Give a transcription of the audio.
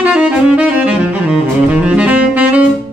(no speech)